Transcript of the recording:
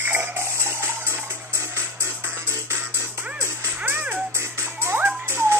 More, please.